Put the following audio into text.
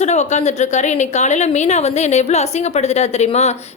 உட்காந்துட்டு இருக்காரு. இன்னைக்கு காலையில மீனா வந்து என்னை எவ்வளோ அசிங்கப்படுத்திட்டா தெரியுமா?